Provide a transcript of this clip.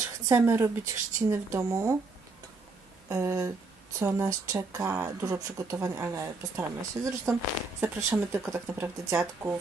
Chcemy robić chrzciny w domu, co nas czeka, dużo przygotowań, ale postaramy się. Zresztą zapraszamy tylko tak naprawdę dziadków.